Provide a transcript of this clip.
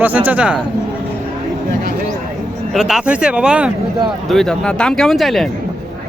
আছেন চাচা? এটা দাঁত হয়েছে বাবা? দুই দাঁত না। দাম কেমন চাইলেন?